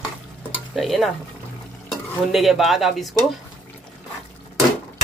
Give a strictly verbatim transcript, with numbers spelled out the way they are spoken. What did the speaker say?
तो ये ना भूनने के बाद अब इसको।